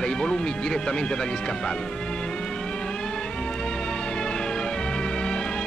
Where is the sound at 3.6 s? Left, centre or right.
Centre.